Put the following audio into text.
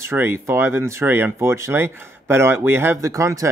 3, 5 and 3, unfortunately. But we have the contact.